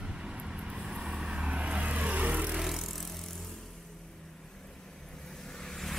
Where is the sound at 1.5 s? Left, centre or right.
Right.